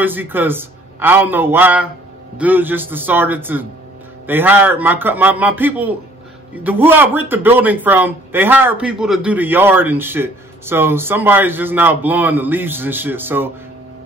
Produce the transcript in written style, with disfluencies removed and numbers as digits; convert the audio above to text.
Because I don't know why dude just decided to, they hired my people, who I rent the building from, they hire people to do the yard and shit. So somebody's just now blowing the leaves and shit. So